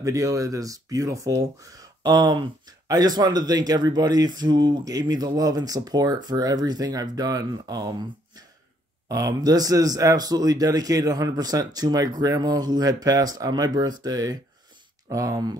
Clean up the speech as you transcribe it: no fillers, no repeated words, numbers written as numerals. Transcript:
Video. It is beautiful. I just wanted to thank everybody who gave me the love and support for everything I've done. This is absolutely dedicated 100% to my grandma who had passed on my birthday.